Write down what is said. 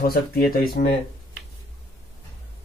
हो सकती है। तो इसमें।